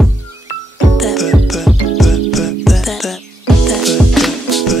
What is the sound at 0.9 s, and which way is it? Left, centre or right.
Music, centre.